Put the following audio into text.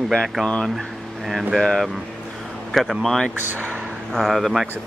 Back on, and got the mics. The mics at